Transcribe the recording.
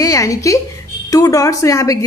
यानी कि 2 डॉट्स यहाँ पे।